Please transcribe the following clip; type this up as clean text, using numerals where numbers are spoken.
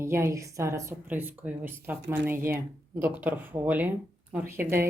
Я їх зараз оприскую. Ось так в мене є доктор Фолі орхідеї.